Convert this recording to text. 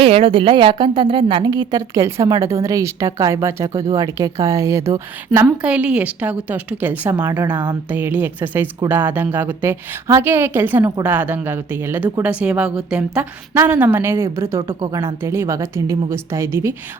ಹೇಳೋದಿಲ್ಲ. ಯಾಕಂತಂದರೆ ನನಗೆ ಈ ಥರದ ಕೆಲಸ ಮಾಡೋದು ಅಂದರೆ ಇಷ್ಟ. ಕಾಯಿ ಬಾಚಾಕೋದು, ಅಡಿಕೆ ಕಾಯೋದು, ನಮ್ಮ ಕೈಲಿ ಎಷ್ಟಾಗುತ್ತೋ ಅಷ್ಟು ಕೆಲಸ ಮಾಡೋಣ ಅಂತ ಹೇಳಿ ಎಕ್ಸಸೈಸ್ ಕೂಡ ಆದಂಗಾಗುತ್ತೆ, ಹಾಗೆ ಕೆಲಸನೂ ಕೂಡ ಆದಂಗಾಗುತ್ತೆ, ಎಲ್ಲದೂ ಕೂಡ ಸೇವ್ ಆಗುತ್ತೆ ಅಂತ ನಾನು ನಮ್ಮ ಮನೆಯವರು ಇಬ್ಬರು ತೋಟಕ್ಕೆ ಹೋಗೋಣ ಅಂತೇಳಿ ಇವಾಗ ತಿಂಡಿ ಮುಗಿಸ್ತಾ ಇದ್ದೀವಿ.